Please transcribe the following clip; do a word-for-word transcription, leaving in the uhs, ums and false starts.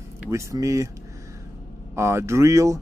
With me a drill.